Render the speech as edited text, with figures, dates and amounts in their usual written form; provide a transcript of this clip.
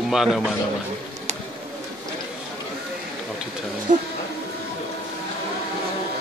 Man, oh man, oh man. What a time.